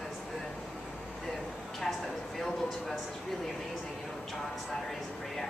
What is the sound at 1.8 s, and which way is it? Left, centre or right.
A woman's voice, centre.